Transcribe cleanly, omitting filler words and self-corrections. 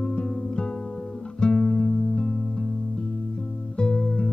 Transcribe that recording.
(no speech)